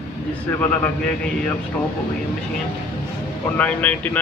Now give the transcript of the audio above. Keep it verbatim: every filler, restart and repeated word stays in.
जिससे पता लग गया कि ये अब स्टॉप हो गई है मशीन। और nine ninety nine.